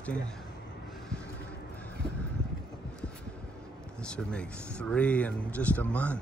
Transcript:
This would make 3 in just a month.